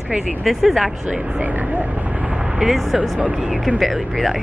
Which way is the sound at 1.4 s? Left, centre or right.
Right.